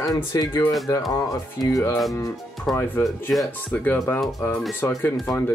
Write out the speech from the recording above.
Antigua, there are a few private jets that go about, so I couldn't find